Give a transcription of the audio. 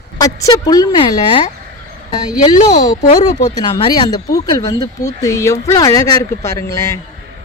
பச்சை புல் மேலே எல்லோ போர்வை போத்துனா மாதிரி அந்த பூக்கள் வந்து பூத்து எவ்வளோ அழகாக இருக்குது பாருங்களேன்.